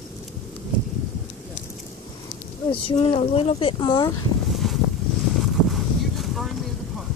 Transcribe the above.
Let's zoom in a little bit more. You just burned me at the pump.